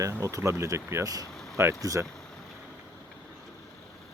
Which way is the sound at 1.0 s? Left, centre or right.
Right.